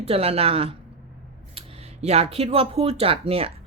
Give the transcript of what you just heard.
จารณา อย่าคิดว่าผู้จัดเนี่ย